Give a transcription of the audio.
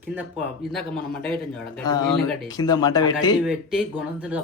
కింద ఇందాక మనం మంట పెట్టాం చూడ, గడ్డి, మిగిలిన గడ్డి. కింద మంట పెట్టి గడ్డి పెట్టి గుణంతులుగా.